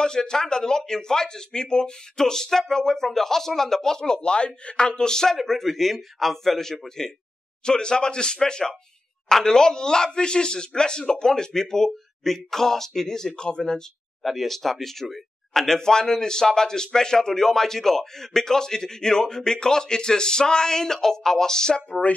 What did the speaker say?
It's a time that the Lord invites his people to step away from the hustle and the bustle of life and to celebrate with him and fellowship with him. So the Sabbath is special. And the Lord lavishes his blessings upon his people because it is a covenant that he established through it. And then finally, the Sabbath is special to the Almighty God because it's a sign of our separation.